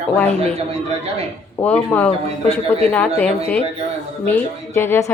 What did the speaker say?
वाहिले व पशुपतीनाथ यांचे मी ज्या ज्या.